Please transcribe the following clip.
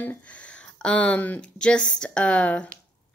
Just